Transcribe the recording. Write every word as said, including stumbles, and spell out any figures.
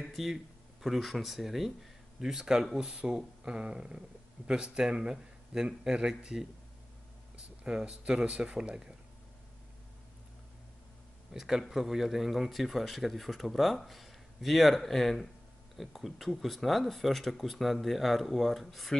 Riktig produksjonsserie. Du skal også uh, bestemme den riktige uh, størrelse for lager. Vi skal prøve å gjøre det en gang til for slik at vi forstår bra. Vi har en to kostnad. Første kostnad, det er å ha.